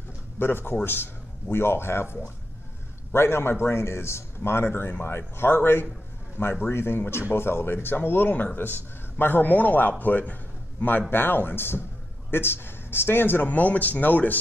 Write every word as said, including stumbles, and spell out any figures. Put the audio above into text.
But of course, we all have one. Right now, my brain is monitoring my heart rate, my breathing, which are both elevated, because I'm a little nervous, my hormonal output, my balance. It stands at a moment's notice.